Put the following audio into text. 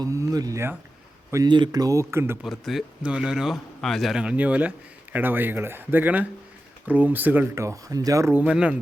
ഒന്നുമില്ല. വലിയൊരു ക്ലോക്ക് ഉണ്ട് പുറത്ത്. ഇതുപോലെ ഓരോ ആചാരങ്ങൾ, ഇനി പോലെ ഇടവഴികൾ. ഇതൊക്കെയാണ് റൂംസുകൾ കേട്ടോ. 5-6 റൂം തന്നെ ഉണ്ട്.